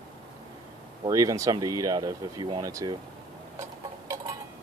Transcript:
Or even some to eat out of if you wanted to.